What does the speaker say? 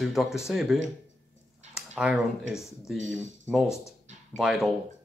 To Dr. Sebi, iron is the most vital